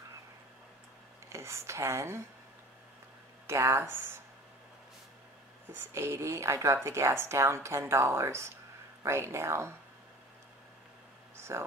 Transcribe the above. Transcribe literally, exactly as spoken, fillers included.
is ten. Gas is eighty. I dropped the gas down ten dollars right now. So.